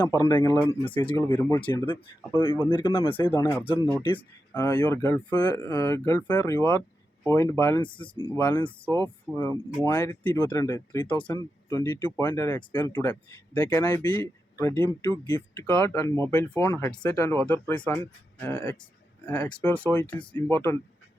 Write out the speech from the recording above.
ഞാൻ പറഞ്ഞത് ഇങ്ങനെയുള്ള മെസ്സേജുകൾ വരുമ്പോൾ ചെയ്യേണ്ടത്. അപ്പോൾ വന്നിരിക്കുന്ന മെസ്സേജ് ഇതാണ്: "Urgent notice, your Gulf Air reward point balance of 3022, 3022 point expire today. They can I be redeem to gift card and mobile phone, headset and other prize and expire, so it is important."